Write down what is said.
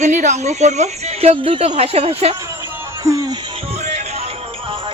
রঙ্গ করবো, চোখ দুটো ভাসা ভাসা। হুম।